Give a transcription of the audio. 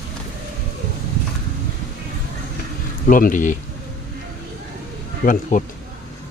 ร่มดี วันพุธ